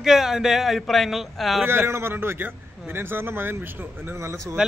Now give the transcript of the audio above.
അതിന്റെ അഭിപ്രായങ്ങൾ ഒരു കാര്യമാണ് പറഞ്ഞിട്ട് വെക്കാം. വിനയൻ സാറിന്റെ മകൻ വിഷ്ണു എന്റെ നല്ല സുഹൃത്ത്.